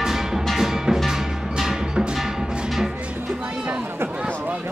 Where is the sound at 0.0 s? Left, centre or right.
Centre.